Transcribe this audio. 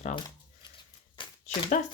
Чи вдасться?